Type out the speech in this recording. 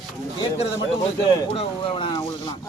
கேட்கறத மட்டும் கூட உங்களுக்குலாம்.